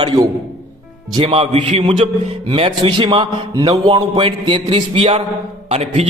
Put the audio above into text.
જેમાં વિષય મુજબ મેથ્સ વિષયમાં 99.33 પીઆર અને ફિઝિક્સ.